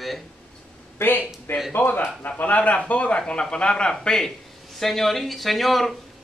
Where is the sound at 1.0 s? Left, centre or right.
Left; by 5.9 s centre.